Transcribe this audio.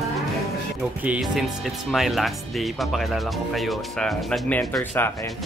Okay, since it's my last day, papakilala ko kayo sa nag-mentor sa akin.